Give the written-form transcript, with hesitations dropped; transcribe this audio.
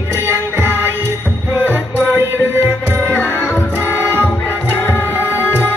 เกรียงไกรเทิดไว้เรือเกล้าชาวประชา